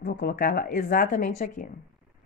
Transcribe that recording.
Vou colocá-la exatamente aqui.